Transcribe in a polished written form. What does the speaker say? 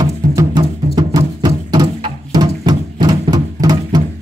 (no speech)